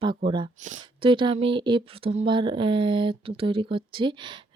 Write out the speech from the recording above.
পাকোড়া। তো এটা আমি এই প্রথমবার তৈরি করছি।